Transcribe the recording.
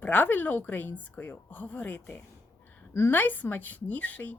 Правильно українською говорити. Найсмачніший.